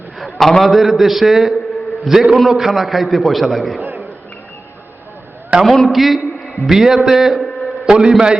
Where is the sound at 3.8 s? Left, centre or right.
Right.